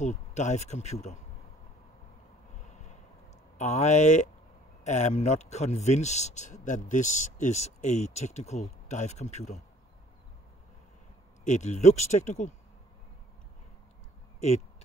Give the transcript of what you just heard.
Dive computer. I am not convinced that this is a technical dive computer. It looks technical. It